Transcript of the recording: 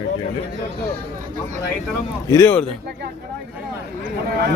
ఇదే ఎవరిది?